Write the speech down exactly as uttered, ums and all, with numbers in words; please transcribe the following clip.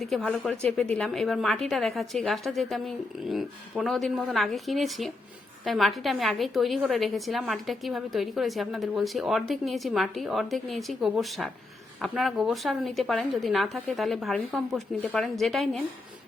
দিকে ভালো করে চেপে দিলাম। এবার মাটিটা দেখাচ্ছি। গাছটা যেহেতু আমি পনেরো দিন মতন আগে কিনেছি, তাই মাটিটা আমি আগেই তৈরি করে রেখেছিলাম। মাটিটা কিভাবে তৈরি করেছি আপনাদের বলছি। অর্ধেক নিয়েছি মাটি, অর্ধেক নিয়েছি গোবর সার। আপনারা গোবর সারও নিতে পারেন, যদি না থাকে তাহলে ভার্মি কম্পোস্ট নিতে পারেন, যেটাই নেন।